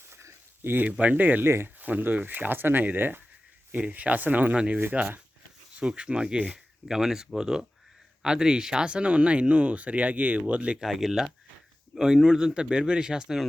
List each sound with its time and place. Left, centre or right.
0.1 s a sound: right
0.9 s speech: right
1.5 s speech: right
1.8 s speech: right
4.8 s speech: right
5.8 s speech: centre
6.8 s speech: centre
10.8 s speech: centre